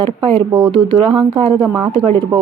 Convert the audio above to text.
ದರ್ಪ ಇರ್ಬೋದು, ದುರಹಂಕಾರದ ಮಾತುಗಳಿರ್ಬೋದು.